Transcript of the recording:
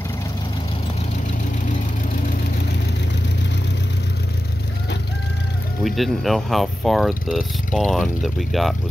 We didn't know how far the spawn that we got was